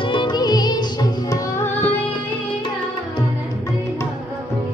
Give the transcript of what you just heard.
रजनीश आए आनंद लाए।